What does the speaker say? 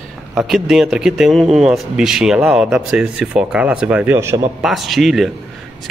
Aqui dentro, aqui tem uma bichinha lá, ó, dá pra você se focar lá, você vai ver, ó, chama pastilha.